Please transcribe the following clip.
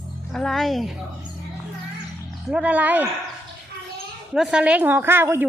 อะไร รถอะไร รถซาเล้งห่อข้าวก็อยู่